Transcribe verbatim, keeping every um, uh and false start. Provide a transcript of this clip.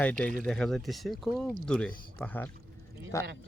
এটা এই যে দেখা যাইতেছে খুব দূরে পাহাড়। তা।